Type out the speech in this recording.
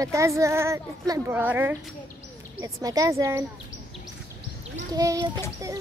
My cousin, it's my brother. It's my cousin. Okay, look at this.